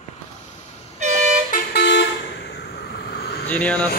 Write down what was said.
জিনিয়ানা।